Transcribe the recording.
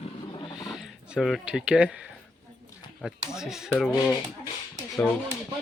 चलो ठीक आहे. आजची सर्व.